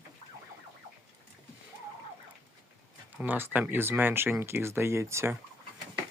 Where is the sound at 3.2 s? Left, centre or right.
Right.